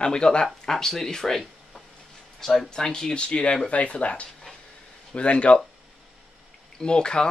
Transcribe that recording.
And we got that absolutely free. So thank you, Studio McVey, for that. We've then got more cards.